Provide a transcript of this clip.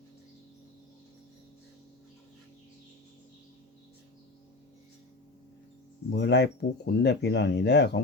เบอร์ไล่ปูขุนเด้อพี่น้องนี่เด้อของ